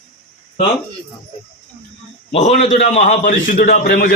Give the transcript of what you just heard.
మహోన్నతుడా, మహాపరిశుద్ధుడా, ప్రేమ.